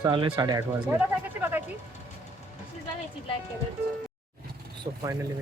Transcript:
चालू आहे, 8:30 वाजले. कशी बघायची? Black colour. So finally.